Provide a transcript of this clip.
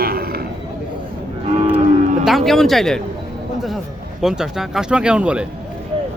দাম কেমন চাইলেন? 50,000। 50 না? কাস্টমার কেমন বলে?